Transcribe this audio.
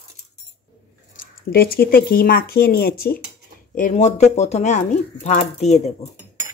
ডেচকিতে ঘি মাখিয়ে নিয়েছি। এর মধ্যে প্রথমে আমি ভাত দিয়ে দেব।